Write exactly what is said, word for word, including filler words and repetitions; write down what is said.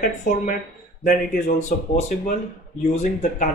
Format, then it is also possible using the.